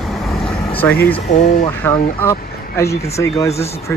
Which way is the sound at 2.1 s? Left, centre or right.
Centre.